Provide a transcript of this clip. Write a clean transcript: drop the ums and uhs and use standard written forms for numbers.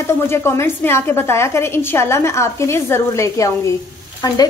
तो मुझे कमेंट्स में आके बताया करें, इंशाल्लाह मैं आपके लिए ज़रूर लेके आऊँगी। अंडे।